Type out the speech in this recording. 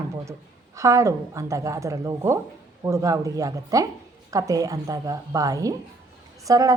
ಕಾಣ್ಬೋದು. ಹಾಡು ಅಂದಾಗ ಅದರ ಲೋಗೋ ಹುಡುಗ ಹುಡುಗಿ ಆಗುತ್ತೆ. ಕತೆ ಅಂದಾಗ ಬಾಯಿ. ಸರಳ.